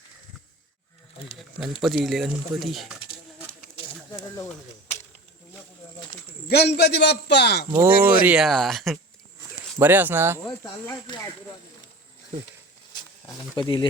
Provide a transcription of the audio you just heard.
गणपती इले गणपती. गणपती बाप्पा मोरया. बरे आहेस ना? गणपती इले.